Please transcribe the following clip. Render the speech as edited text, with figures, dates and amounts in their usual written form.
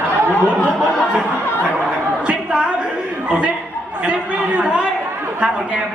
หมุนหมุนหมุนหมุน13 10 10วิสุดท้าย ถ้าเขาแก้